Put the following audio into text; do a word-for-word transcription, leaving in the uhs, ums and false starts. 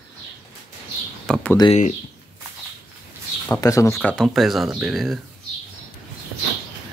Pra poder... Pra peça não ficar tão pesada, beleza?